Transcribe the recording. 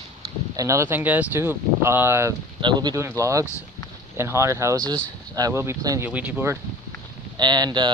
Another thing, guys, too, I will be doing vlogs in haunted houses. I will be playing the Ouija board. And